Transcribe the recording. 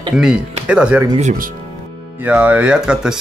Nii, edasi järgmine küsimus. Ja jätkates.